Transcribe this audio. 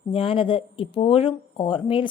ഞാനത് ഇപ്പോഴും ഓർമ്മയിൽ.